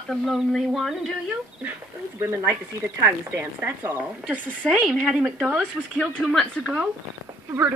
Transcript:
The lonely one, do you? Those women like to see the tongues dance, that's all. Just the same, Hattie McDollis was killed 2 months ago. Roberta